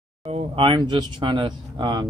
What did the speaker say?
So I'm just trying to